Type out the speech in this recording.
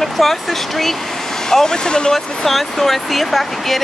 Across the street over to the Louis Vuitton store and see if I could get